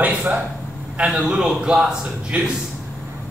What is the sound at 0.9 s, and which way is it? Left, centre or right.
A man's voice, centre.